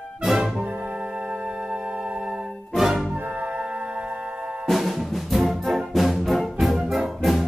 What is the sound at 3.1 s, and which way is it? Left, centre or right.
Music, right.